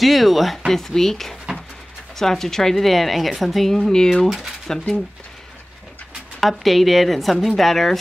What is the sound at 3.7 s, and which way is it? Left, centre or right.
Speech, centre.